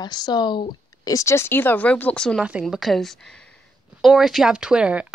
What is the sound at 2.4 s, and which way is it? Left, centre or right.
Speech, centre.